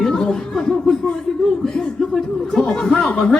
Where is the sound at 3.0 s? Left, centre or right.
Left.